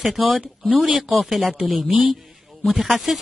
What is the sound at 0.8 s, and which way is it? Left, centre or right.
Speech, centre.